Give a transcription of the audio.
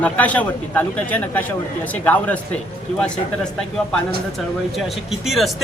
नकाशावरती, तालुक्याच्या नकाशावरती असे गाव रस्ते किंवा शेतरस्ता किंवा पानंद चळवळीचे असे किती रस्ते?